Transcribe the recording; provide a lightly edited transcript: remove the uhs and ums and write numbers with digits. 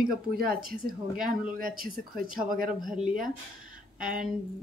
का पूजा अच्छे से हो गया, हम लोग ने अच्छे से खोइछा वगैरह भर लिया। एंड।